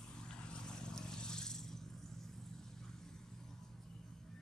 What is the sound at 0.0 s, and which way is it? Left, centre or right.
Vehicle, left.